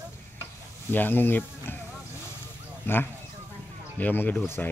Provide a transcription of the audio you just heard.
อย่างุบงิบ นะ เดี๋ยวมันกระโดดใส่